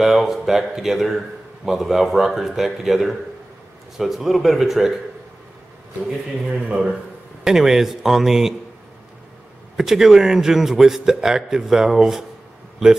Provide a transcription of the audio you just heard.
Valves back together, well, the valve rockers back together. So it's a little bit of a trick. So we'll get you in here in the motor. Anyways, on the particular engines with the active valve lift